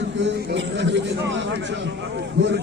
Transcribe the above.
Od Mehmedina Mamića.